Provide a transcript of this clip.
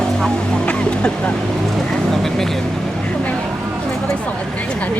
ทำเป็นไม่เห็น ทำไมเขาไปส่องกันใกล้ขนาดนี้